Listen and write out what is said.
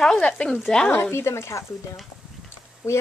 How is that thing down? I want to feed them a cat food now. We